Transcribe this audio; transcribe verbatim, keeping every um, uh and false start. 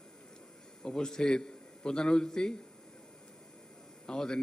উপস্থিত প্রধান অতিথি আমাদের।